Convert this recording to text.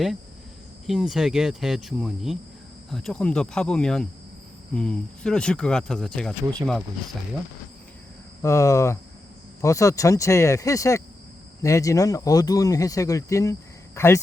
흰색의 대주머니, 조금 더 파보면 쓰러질 것 같아서 제가 조심하고 있어요. 버섯 전체에 회색 내지는 어두운 회색을 띤.